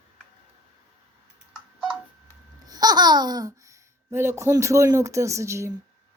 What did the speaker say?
Böyle kontrol noktasıcıyım.